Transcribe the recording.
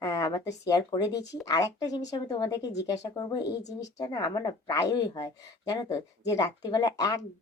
আমার তো শেয়ার করে দিয়েছি। আর একটা জিনিস আমি তোমাদেরকে জিজ্ঞাসা করবো, এই জিনিসটা না আমার না প্রায়ই হয় জানো তো, যে রাত্রিবেলা এক